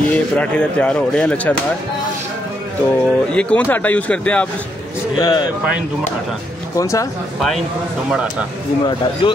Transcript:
ये पराठे तैयार हो रहे हैं लच्छादार। तो ये कौन सा आटा यूज़ करते हैं आप? फाइन दुमड़ आटा। कौन सा? फाइन दुमड़ आटा। दुमड़ आटा। जो।